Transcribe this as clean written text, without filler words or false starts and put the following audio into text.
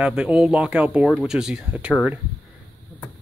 Have the old lockout board, which is a turd.